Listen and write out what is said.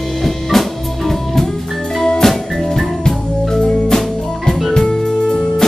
(no speech)